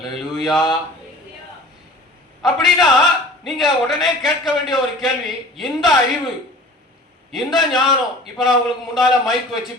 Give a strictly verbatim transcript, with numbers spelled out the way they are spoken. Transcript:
அல்லேலூயா. அப்படின்னா நீங்க உடனே கேட்க வேண்டிய ஒரு கேள்வி, இந்த அறிவு, இந்த ஞானம், இப்ப நான் உங்களுக்கு முன்னால மைக் வச்சு.